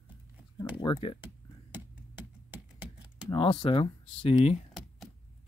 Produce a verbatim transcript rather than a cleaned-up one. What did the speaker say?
Just gonna work it. And also see.